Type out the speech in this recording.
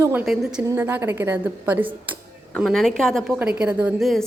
தெரிஞ்சவங்கள்ட்டேருந்து சின்னதாக கிடைக்கிற அது பரிசு, நம்ம நினைக்காதப்போ கிடைக்கிறது வந்து.